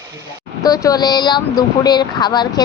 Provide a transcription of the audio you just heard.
তো চলে এলাম দুপুরের খাবার খেতে।